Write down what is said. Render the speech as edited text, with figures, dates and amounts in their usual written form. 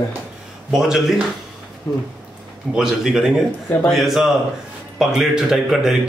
बहुत जल्दी, बहुत जल्दी करेंगे। कोई ऐसा पगलेट टाइप का डायरेक्टर।